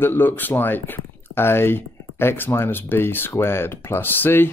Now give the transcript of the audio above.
That looks like a x minus b squared plus c.